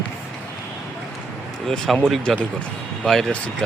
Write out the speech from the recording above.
সামরিক জাদুঘর, বাইরের সিটটা।